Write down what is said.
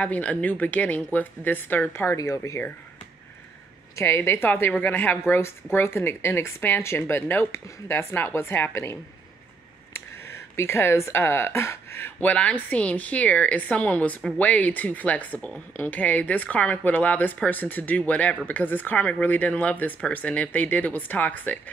Having a new beginning with this third party over here. Okay, they thought they were going to have growth and expansion, but nope, that's not what's happening. Because what I'm seeing here is someone was way too flexible, okay? This karmic would allow this person to do whatever because this karmic really didn't love this person. If they did, it was toxic.